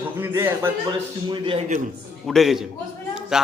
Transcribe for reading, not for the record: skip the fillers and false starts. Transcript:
ঘুগনি দিয়ে একবার বলে সিমুই দিয়ে, এই দেখুন উঠে গেছে। তা।